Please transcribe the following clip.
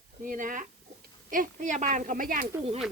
นี่นะฮะ เอ๊ะ พยาบาลเขามาย่างกุ้งให้